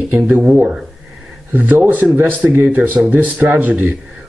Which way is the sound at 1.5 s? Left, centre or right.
Right.